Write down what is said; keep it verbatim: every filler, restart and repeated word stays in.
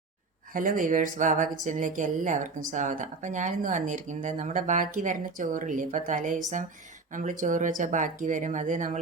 Hello viewers, വാവ കിച്ചണിലേക്ക് എല്ലാവർക്കും സ്വാഗതം. അപ്പോൾ ഞാനിന്ന് വന്നിരിക്കുന്നത് നമ്മുടെ ബാക്കി വരുന്ന ചോറില്ലേ, അപ്പോൾ തലേ ദിവസം നമ്മൾ ചോറ് വെച്ചാൽ ബാക്കി വരും. അത് നമ്മൾ.